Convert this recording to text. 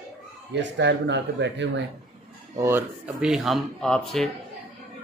ये स्टाइल बना के बैठे हुए हैं और अभी हम आपसे।